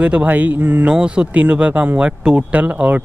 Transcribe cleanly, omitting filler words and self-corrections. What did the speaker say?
तो भाई 903 रुपये काम हुआ है टोटल, और।